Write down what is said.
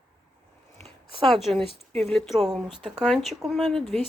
Саджанець в півлітровому стаканчику в мене.